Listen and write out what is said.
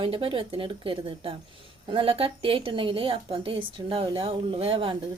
അതിന്റെ പരുവത്തിന് എടുക്കരുത് കേട്ടോ. നല്ല കട്ടിയായിട്ടുണ്ടെങ്കിൽ അപ്പം ടേസ്റ്റ് ഉണ്ടാവില്ല, ഉള്ളു വേവാണ്ട്.